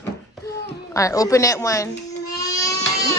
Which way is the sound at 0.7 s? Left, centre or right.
Centre.